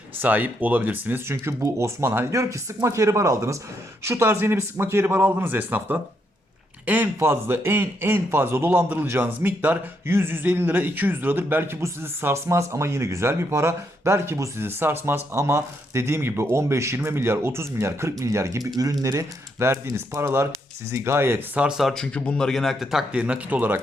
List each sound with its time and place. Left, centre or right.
0.2 s a man's voice: right
14.6 s speech: right
21.5 s speech: centre
21.8 s a man's voice: centre
23.2 s a man's voice: centre